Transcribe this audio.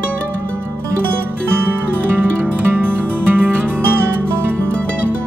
(no speech)